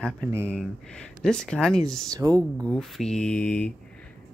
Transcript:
Happening? This clan is so goofy.